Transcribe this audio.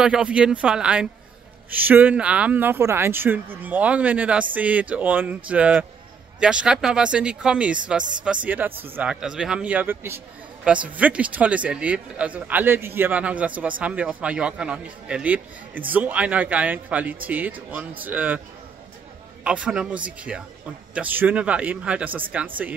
Euch auf jeden Fall einen schönen Abend noch oder einen schönen guten Morgen, wenn ihr das seht. Und ja, schreibt mal was in die Kommis, was ihr dazu sagt. Also wir haben hier wirklich was wirklich Tolles erlebt. Also alle, die hier waren, haben gesagt, sowas haben wir auf Mallorca noch nicht erlebt. In so einer geilen Qualität und auch von der Musik her. Und das Schöne war eben halt, dass das Ganze eben